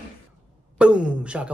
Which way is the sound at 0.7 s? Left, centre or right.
Centre.